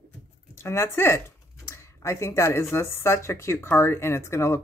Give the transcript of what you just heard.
And that's it. I think that is such a cute card, and it's going to look